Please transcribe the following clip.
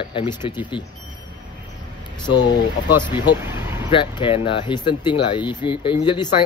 Administratively. So of course we hope Grab can hasten thing lah. If you immediately sign